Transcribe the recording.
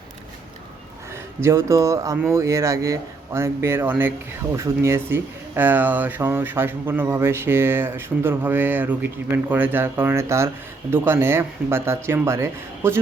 যেহেতু আমিও এর আগে অনেকবার অনেক ওষুধ নিয়েছি, স্বয়ংসম্পূর্ণভাবে সে সুন্দরভাবে রুগী ট্রিটমেন্ট করে, যার কারণে তার দোকানে বা তার চেম্বারে প্রচুর।